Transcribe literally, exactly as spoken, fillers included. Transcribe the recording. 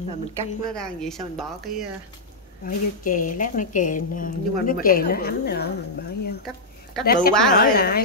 Rồi mình cắt nó ra vậy, sao mình bỏ cái Bỏ vô chè, lát nữa chè nước Nhưng mà mình chè nó ấm rồi mình bỏ vô. Cắt cắt bự quá rồi. Lại.